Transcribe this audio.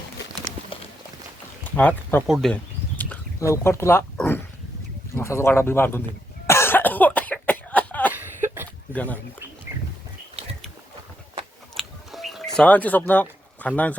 आज propose day, लवकर तुला असाच वाडा बी बांधून देईन, देणार. सगळ्यांची स्वप्न खानदानी.